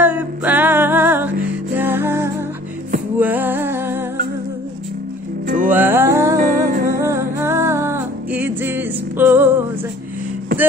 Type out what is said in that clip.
Par la foi. Toi qui disposes de